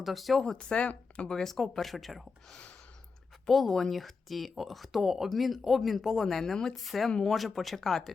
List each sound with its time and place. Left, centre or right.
0.0 s speech: centre
0.4 s speech: centre
1.3 s speech: centre
6.7 s speech: centre
7.1 s speech: centre
7.3 s speech: centre